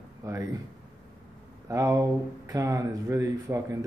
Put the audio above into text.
Like, Al Khan is really fucking.